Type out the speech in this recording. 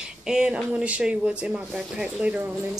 And I'm going to show you what's in my backpack later on in